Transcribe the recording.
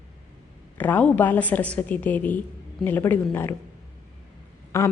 రావు బాలసరస్వతీదేవి నిలబడి ఉన్నారు.